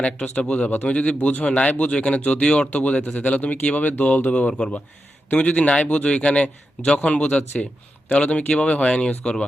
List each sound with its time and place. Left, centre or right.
0.0 s speech: centre